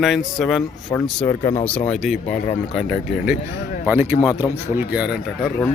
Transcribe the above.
97 funds ఎవరికైనా అవసరం అయితే ఈ బాలరామ్ని కాంటాక్ట్ చేయండి. పనికి మాత్రం ఫుల్ గ్యారెంటీ అట. రెండు.